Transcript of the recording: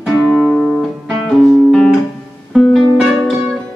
(no speech)